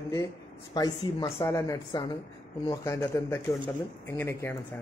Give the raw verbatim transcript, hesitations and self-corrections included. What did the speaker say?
Spicy masala nuts ആണ്. ഒന്ന് നോക്കാം അതിന്റെ അകത്ത് എന്തൊക്കെ ഉണ്ടെന്നും എങ്ങനെയൊക്കെയാണ് സാധനം.